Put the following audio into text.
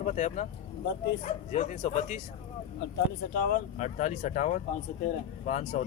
बताइए अपना। 32 0332 4858 4858 513। 500।